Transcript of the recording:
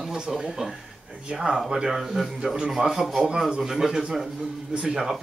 Anderes Europa. Ja, aber der Otto-Normalverbraucher, so nenne ich jetzt mal, ist nicht herab.